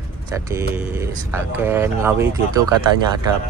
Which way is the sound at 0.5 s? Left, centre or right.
Centre.